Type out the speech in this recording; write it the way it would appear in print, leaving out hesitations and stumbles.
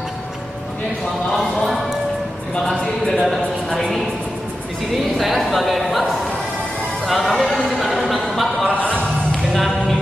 Oke, selamat malam semua. Terima kasih sudah datang hari ini. Di sini saya sebagai Flux, kami akan menceritakan tentang empat orang anak dengan.